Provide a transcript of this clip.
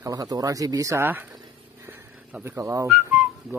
Kalau satu orang sih bisa, tapi kalau dua